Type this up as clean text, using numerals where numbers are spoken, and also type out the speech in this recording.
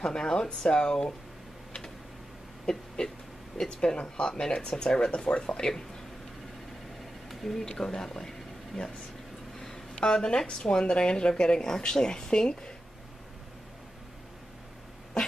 Come out, so it's been a hot minute since I read the fourth volume. You need to go that way. Yes. The next one that I ended up getting, actually, I think